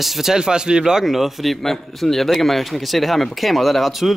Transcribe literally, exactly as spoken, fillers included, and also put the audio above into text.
Jeg fortalte faktisk lige i vloggen noget, fordi man, sådan, jeg ved ikke, om man sådan kan se det her, men på kamera der er det ret tydeligt.